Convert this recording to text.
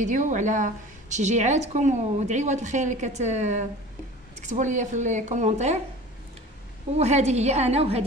الفيديو وعلى تشجيعاتكم ودعيوات الخير اللي كتكتبوا لي في les commentaires. وهذه هي أنا وهذه.